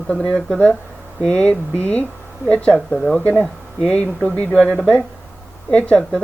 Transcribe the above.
ಅಂತಂದ್ರೆ ಏನಾಗ್ತದೆ? A B H ಆಗ್ತದೆ, ಓಕೆನಾ? A into B divided by H ಆಗ್ತದೆ.